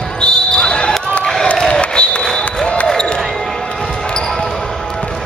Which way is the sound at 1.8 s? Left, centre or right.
Left.